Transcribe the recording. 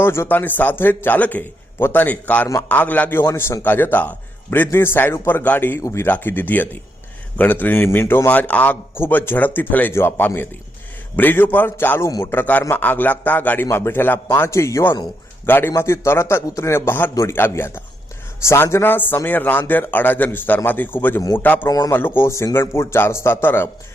જોતાની સાથે જ ચાલકે પોતાની કારમાં આગ લાગી હોવાની શંકા જતા બ્રિજની સાઈડ ઉપર ગાડી ઊભી રાખી દીધી હતી. ગણતરીની મિનિટોમાં જ આગ ખૂબ જ ઝડપથી ફેલાઈ જવા પામી હતી. બ્રિજ ઉપર ચાલુ મોટરકારમાં આગ લાગતા ગાડીમાં બેઠેલા પાંચેય યુવાનો ગાડીમાંથી તરત જ ઉતરીને બહાર દોડી આવ્યા હતા. સાંજના સમયે રાંદેર અડાજણ વિસ્તારમાંથી ખૂબ જ મોટા પ્રમાણમાં લોકો સિંગણપોર ચાર રસ્તા તરફ.